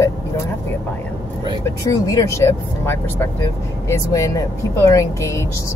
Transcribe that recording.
You don't have to get buy-in. Right. But true leadership, from my perspective, is when people are engaged.